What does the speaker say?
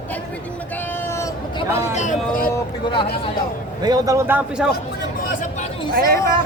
Tayo pwedeng magkabalikan. Figurahan ng ayaw. Bigyan ko 200 piso. Huwag mo nang bawasan parang Ay,